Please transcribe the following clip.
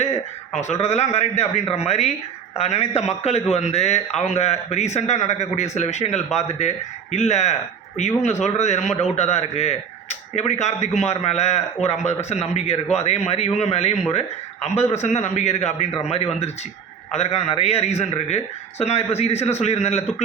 அவங்க சொல்கிறதெல்லாம் கரெக்டு அப்படின்ற மாதிரி நினைத்த மக்களுக்கு வந்து அவங்க இப்போ ரீசெண்டாக நடக்கக்கூடிய சில விஷயங்கள் பார்த்துட்டு, இல்லை இவங்க சொல்கிறது என்னமோ டவுட்டாக தான் இருக்குது. எப்படி கார்த்திக் குமார் மேலே ஒரு 50% நம்பிக்கை இருக்கோ, அதே மாதிரி இவங்க மேலேயும் ஒரு 50% தான் நம்பிக்கை இருக்குது அப்படின்ற மாதிரி வந்துருச்சு. அதற்கான நிறைய ரீசன் இருக்குது. ஸோ நான் இப்போ சீரியஸாக சொல்லியிருந்தேன்ல, துக்ளக்.